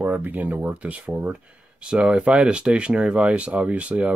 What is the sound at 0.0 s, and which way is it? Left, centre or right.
Speech, right.